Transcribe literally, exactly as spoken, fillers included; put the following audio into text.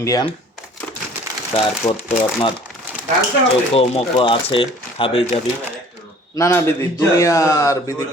Indian. তারপর তো আপনার চোখো মোকো আছে, হাবি জাবি নানা বিধি, দুনিয়ার বিধি।